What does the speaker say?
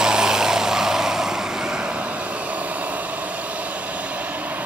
(no speech)